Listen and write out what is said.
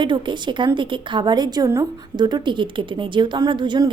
ঢুকে সেখান থেকে খাবারের জন্য দুটো টিকিট কেটে নিই, যেহেতু আমরা দুজন।